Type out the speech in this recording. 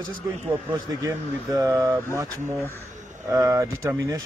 Just going to approach the game with much more determination.